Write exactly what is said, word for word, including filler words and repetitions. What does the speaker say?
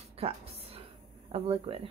cups of liquid.